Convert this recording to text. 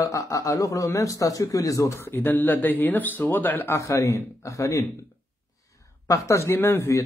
Alors le même statut que les autres. إذا لديه نفس وضع الآخرين. Partage les mêmes vues.